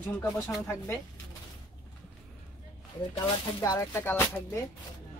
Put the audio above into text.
ঝুমকা বসানো থাকবে। এর কালার থাকবে, আর একটা কালার থাকবে।